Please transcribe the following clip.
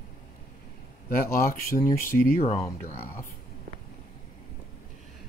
That locks in your cdrom drive.